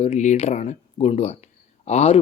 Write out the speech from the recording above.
ഒരു ലീഡറാണ് ഗുണ്ടുവാൻ. 6.